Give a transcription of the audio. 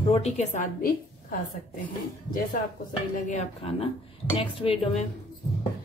रोटी के साथ भी खा सकते हैं, जैसा आपको सही लगे आप खाना। नेक्स्ट वीडियो में।